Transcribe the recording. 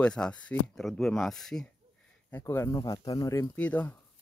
Sassi, tra due massi, ecco che hanno fatto, hanno riempito.